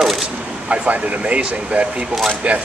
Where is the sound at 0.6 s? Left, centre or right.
Right.